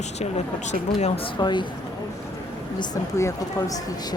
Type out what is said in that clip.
Kościele potrzebują swoich. Występuje jako polski ksiądz.